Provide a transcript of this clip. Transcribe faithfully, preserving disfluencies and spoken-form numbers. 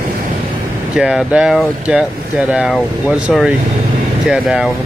Trà đao, trà, trà đào, quên sorry, trà đào.